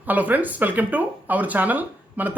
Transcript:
Hello friends, welcome to our channel. మన